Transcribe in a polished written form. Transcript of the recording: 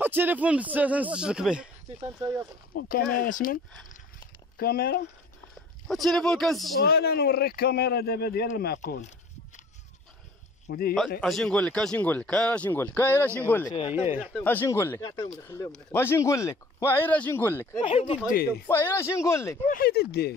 التليفون بزاف نسجلك به. كاميرا اسمن كاميرا. التليفون كنسجل. وأنا نوريك كاميرا دابا ديال المعقول. ودي هي. اجي نقول لك، اجي نقول لك، اجي نقول لك، اجي نقول لك، اجي نقول لك، اجي نقول لك، وغير اجي نقول لك. وحيد يديه. وغير اجي نقول لك. وحيد يديه.